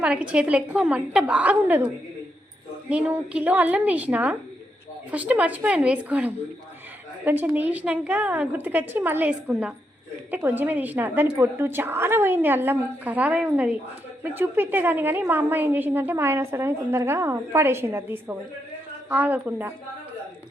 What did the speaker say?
మనకి చేతులు ఎక్కువ మంట బాగుండదు. నేను కిలో అల్లం తీసిన, ఫస్ట్ మర్చిపోయాను వేసుకోవడం. కొంచెం తీసినాక గుర్తుకొచ్చి మళ్ళీ వేసుకున్నా. అంటే కొంచెమే తీసిన, దాని పొట్టు చాలా పోయింది, అల్లం ఖరాబ్ అయి ఉన్నది. మీకు చూపెట్టేదాన్ని కానీ మా అమ్మ ఏం చేసిందంటే మా ఆయన వస్తాడని తొందరగా పడేసింది అది తీసుకోపోయి ఆగకుండా.